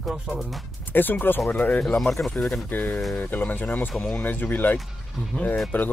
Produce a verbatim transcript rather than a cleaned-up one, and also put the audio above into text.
Crossover, ¿no? Es un crossover, la, eh, la marca nos pide que, que- que lo mencionemos como un S U V light, Ujú. eh, pero es lo